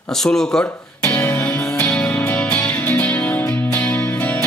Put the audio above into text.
Solo chord.